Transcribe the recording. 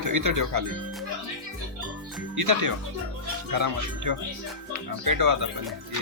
इथं ठेव खाली, इथं ठेव, घरामध्ये ठेव. हा, पेटव आता पण.